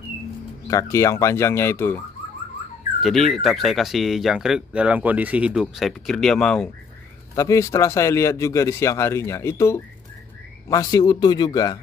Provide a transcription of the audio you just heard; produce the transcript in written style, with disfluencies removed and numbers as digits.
Kaki yang panjangnya itu. Jadi tetap saya kasih jangkrik dalam kondisi hidup. Saya pikir dia mau. Tapi setelah saya lihat juga di siang harinya, itu masih utuh juga.